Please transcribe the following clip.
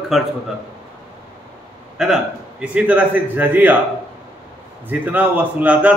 खर्च होता था, है ना। इसी तरह से जजिया जितना वसूलाता